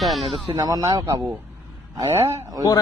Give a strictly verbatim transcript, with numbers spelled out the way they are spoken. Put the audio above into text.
এটা সিনেমার নায়ক আবু। আয়া ওই।